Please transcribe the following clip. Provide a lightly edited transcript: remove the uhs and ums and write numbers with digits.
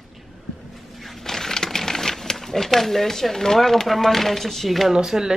Esta es leche. No voy a comprar más leche, chicas. No sé.